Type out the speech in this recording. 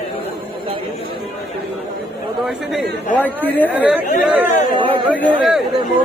ওই কিরে, ওই কিরে।